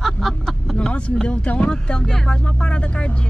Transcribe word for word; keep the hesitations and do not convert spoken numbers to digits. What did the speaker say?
Nossa, me deu até uma, deu quase uma parada cardíaca.